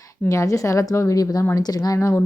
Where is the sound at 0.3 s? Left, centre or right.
Left.